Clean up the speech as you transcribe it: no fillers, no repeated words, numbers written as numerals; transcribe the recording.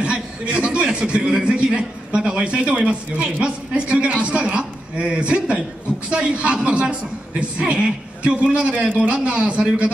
はい、皆さんとお約束ということで、ぜひね、またお会いしたいと思います。よろしくお願いします。それから明日が、仙台国際ハーフマラソンですね。今日この中でランナーされる方。